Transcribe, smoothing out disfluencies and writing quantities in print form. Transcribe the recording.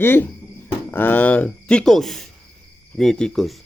Tikus. Ni tikus.